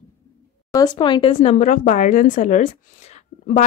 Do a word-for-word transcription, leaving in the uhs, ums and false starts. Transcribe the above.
First point is number of buyers and sellers.